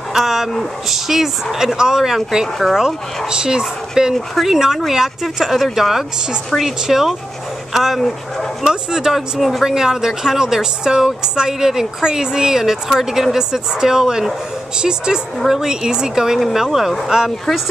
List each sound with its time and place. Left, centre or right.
0.1 s speech: centre
16.3 s speech: centre